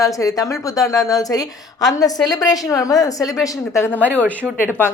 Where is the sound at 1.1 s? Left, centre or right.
Left.